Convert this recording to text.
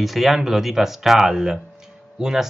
Il triangolo di Pascal, una.